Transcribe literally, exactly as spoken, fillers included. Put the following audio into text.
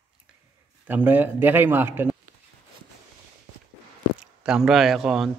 আমরা দেখাই মাছটা। তা আমরা এখন।